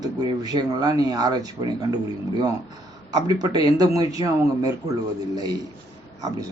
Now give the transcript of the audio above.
விஷயங்கள்லாம் நீ ஆராய்ச்சி பண்ணி கண்டுபிடிக்க முடியும். அப்படிப்பட்ட எந்த முயற்சியும் அவங்க மேற்கொள்வதில்லை அப்படி.